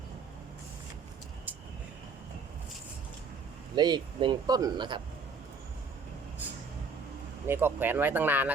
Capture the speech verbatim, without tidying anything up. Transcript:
เหลืออีกหนึ่งต้นนะครับ นี่ก็แขวนไว้ตั้งนานแล้ว